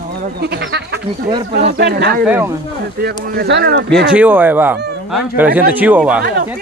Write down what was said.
Mi cuerpo no está en el aire. Bien chivo, va. Pero siente chivo, va.